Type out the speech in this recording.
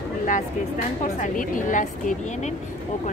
Las que están por salir y las que vienen o con